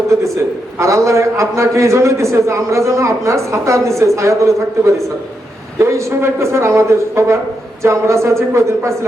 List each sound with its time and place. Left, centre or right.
0.8 s a man's voice: right